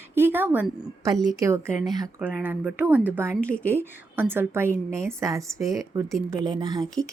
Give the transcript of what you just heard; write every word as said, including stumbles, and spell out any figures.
ಈಗ ಒಂದು ಪಲ್ಯಕ್ಕೆ ಒಗ್ಗರಣೆ ಹಾಕ್ಕೊಳ್ಳೋಣ ಅಂದ್ಬಿಟ್ಟು ಒಂದು ಬಾಣಲಿಗೆ ಒಂದು ಸ್ವಲ್ಪ ಎಣ್ಣೆ, ಸಾಸಿವೆ, ಉದ್ದಿನ ಬೇಳೆನ ಹಾಕಿ.